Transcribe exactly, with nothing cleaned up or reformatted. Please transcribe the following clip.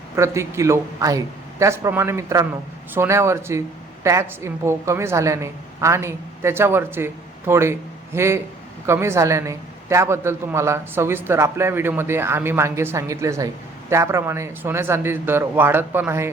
प्रति किलो आहे. त्याचप्रमाणे मित्रांनो, सोन्यावरची टॅक्स इम्पो कमी झाल्याने आणि त्याच्यावरचे थोडे हे कमी झाल्याने त्याबद्दल तुम्हाला सविस्तर आपल्या व्हिडिओमध्ये आम्ही मागे सांगितलेच आहे. त्याप्रमाणे सोन्या चांदीचे दर वाढत पण आहे.